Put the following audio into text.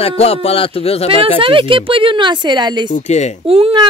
Na copa lá, tu vê os abacatezinhos. Pero ¿sabe qué puede uno hacer, Alex? O quê? Un